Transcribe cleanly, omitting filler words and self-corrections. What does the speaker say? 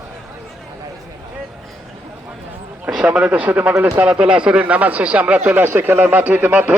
সম্মানিত সুধী মণ্ডলী, সালাতুল আসরের নামাজ শেষে আমরা চলে আসছি খেলার মাঠে। ইতিমধ্যে।